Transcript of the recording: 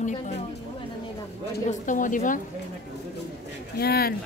Gusto mo, di ba? Yan.